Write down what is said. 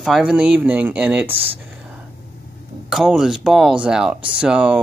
5 in the evening, and it's cold as balls out, so